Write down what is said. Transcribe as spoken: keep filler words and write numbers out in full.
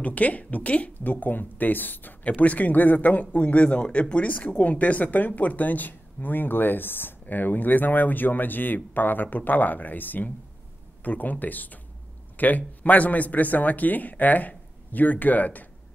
Do quê? Do quê? Do contexto. É por isso que o inglês é tão... O inglês não. É por isso que o contexto é tão importante no inglês. É, o inglês não é o idioma de palavra por palavra, e sim por contexto. Ok? Mais uma expressão aqui é "you're good".